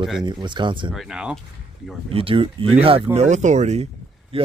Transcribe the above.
Within Wisconsin. Right now, you do. You have no authority.